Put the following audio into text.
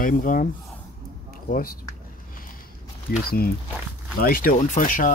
Scheibenrahmen, Rost. Hier ist ein leichter Unfallschaden.